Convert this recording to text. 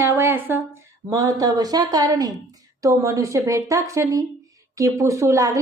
न्यावयास. मग तवशा कारणी तो मनुष्य भेटता क्षणी की पुसू लागले.